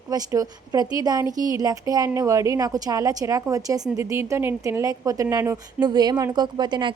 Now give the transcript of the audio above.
Breakfast ప్రతిదానికి left హ్యాండ్ని వాడి నాకు చాలా చిరాకు వచ్చేసింది. దీంతో నేను తినలేకపోతున్నాను. నువ్వేమనుకోకపోతే నాకు.